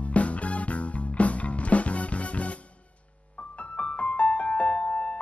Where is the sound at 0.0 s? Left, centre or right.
Left.